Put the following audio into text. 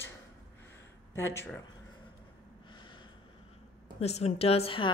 Bedroom. This one does have